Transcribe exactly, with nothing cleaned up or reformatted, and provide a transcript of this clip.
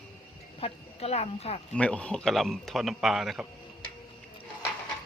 ผัดกะหล่ำค่ะ ไม่โอ้กะหล่ำทอดน้ำปลานะครับ